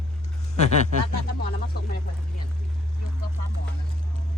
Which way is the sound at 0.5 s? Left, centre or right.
Left.